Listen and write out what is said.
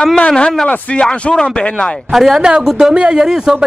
Ammaan ha nala siiyo, canshuuraan bixinaaye. Aryaadhaha guddoomiya Yariisow.